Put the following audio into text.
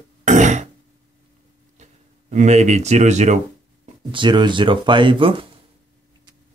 Maybe 00005.